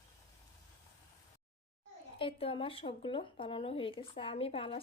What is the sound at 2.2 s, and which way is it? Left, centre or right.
Speech, left.